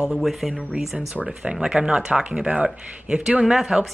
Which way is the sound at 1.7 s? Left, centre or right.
Centre.